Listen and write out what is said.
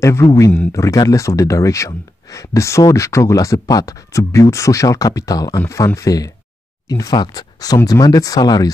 Every win, regardless of the direction. They saw the struggle as a path to build social capital and fanfare. In fact, some demanded salaries.